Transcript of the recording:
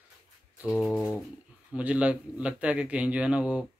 तो मुझे लगता है कि कहीं जो है ना वो।